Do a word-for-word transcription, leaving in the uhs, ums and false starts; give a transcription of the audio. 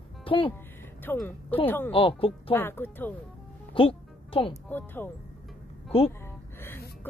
통. 통. 통. 통. 어, 국통. À, 국통. 국통. 국통. 국.